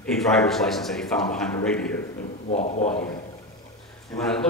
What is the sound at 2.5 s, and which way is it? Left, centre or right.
Speech, left.